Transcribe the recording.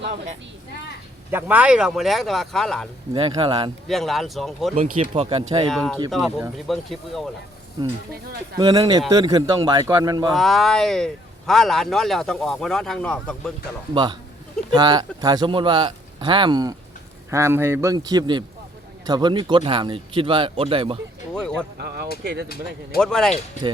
อยากมาอีกหรอกมื้อแลงแต่ว่าค้าหลาน แรงค่าหลาน เลี้ยงหลานสองคน เบิ่งคลิปพอกันใช่เบิ่งคลิป แต่ว่าผม นี่ สิเบิ่งคลิปคือเอาล่ะ มื้อนึงนี่ตื่นขึ้นต้องบ่ายก่อนแม่นบ่ ไปพาหลานนอนแล้วต้องออกมานอนทางนอกต้องเบิ่งตลอด บ่ถ้าสมมุติว่าห้ามให้เบิ่งคลิปนี่ ถ้าเพิ่นมีกฎห้ามนี่คิดว่าอดได้บ่ โอ้ยอด เอาโอเคเดี๋ยวจะไม่ได้ อดว่าได้